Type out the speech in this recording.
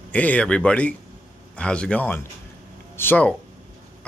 Hey everybody, how's it going? So,